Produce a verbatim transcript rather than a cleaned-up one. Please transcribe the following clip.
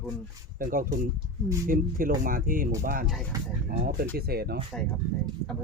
ทุน เป็นกองทุน อืม ที่ที่ลงมาที่หมู่บ้าน ใช่ครับใช่ อ๋อ เป็นพิเศษเนาะ ใช่ครับใช่อำเภอ